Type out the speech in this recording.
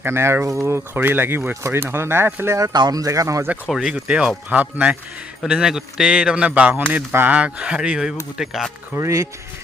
সেইকাৰণে আৰু খৰি লাগিবই, খৰি নহ'লে নাই। এইফালে আৰু টাউন জেগা নহয় যে, খৰি গোটেই অভাৱ নাই। গতিকে গোটেই তাৰমানে বাঁহনিত বাঁহ শাৰী সেইবোৰ গোটেই কাঠ খৰি।